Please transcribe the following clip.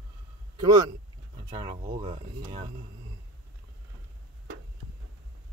Come on. I'm trying to hold it. I can't.